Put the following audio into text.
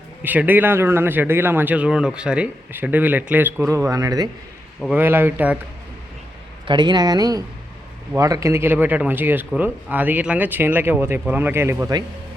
ఈ షెడ్ ఇలా చూడండి అన్న, షెడ్ ఇలా మంచిగా చూడండి ఒకసారి. షెడ్ వీళ్ళు ఎట్లా వేసుకోరు అనేది. ఒకవేళ అవి కడిగినా కానీ వాటర్ కిందికి వెళ్ళిపోయేటట్టు మంచిగా వేసుకోరు. అది ఇట్లంగా చేనులకే పోతాయి, పొలంలోకే వెళ్ళిపోతాయి.